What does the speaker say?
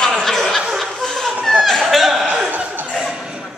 On a pickup.